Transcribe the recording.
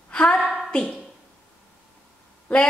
Hati.